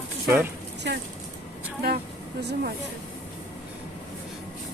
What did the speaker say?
Тепер? Сейчас. Да, нажимай.